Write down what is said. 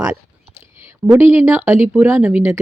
બોડેલીના Alipura નવીનગર.